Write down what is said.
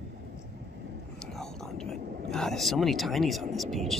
Hold on to it. God, there's so many tinies on this beach.